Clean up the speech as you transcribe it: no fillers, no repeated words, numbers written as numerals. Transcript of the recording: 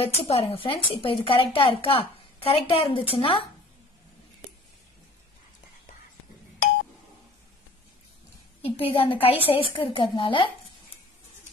வச்சு பாருங்க ஃப்ரெண்ட்ஸ். இப்போ இது கரெக்டா இருக்கா? கரெக்டா இருந்துச்சுன்னா இப்போ இது அந்த கை சைஸ்க்கு இருக்கிறதுனால.